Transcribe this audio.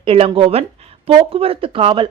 இளங்கோவன், போக்குவரத்து காவல்